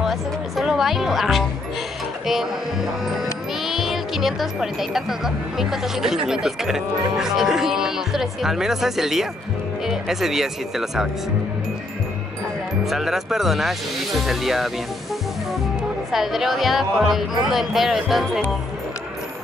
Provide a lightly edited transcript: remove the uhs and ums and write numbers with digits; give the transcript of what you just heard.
Solo bailo. Ah. En 1540 y tantos, ¿no? 1450 y tantos. En 1300. ¿Al menos sabes el día? Ese día sí te lo sabes. Saldrás perdonada si dices el día bien. Saldré odiada por el mundo entero, entonces.